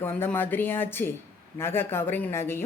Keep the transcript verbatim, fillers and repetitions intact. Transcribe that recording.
வந்த மாதிரியும் ஆச்சு, நகை கவரிங் நகையும்.